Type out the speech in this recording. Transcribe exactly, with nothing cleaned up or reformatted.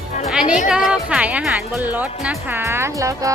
อันนี้ก็ขายอาหารบนรถนะคะ แล้วก็